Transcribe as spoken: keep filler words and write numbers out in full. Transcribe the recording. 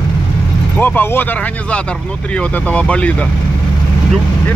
Опа, вот организатор внутри вот этого болида.